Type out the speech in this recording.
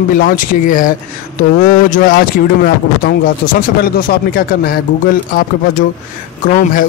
भी लॉन्च किए गए हैं, तो वो जो है आज की वीडियो में आपको बताऊंगा। तो सबसे पहले दोस्तों आपने क्या करना है, गूगल आपके पास जो क्रोम है।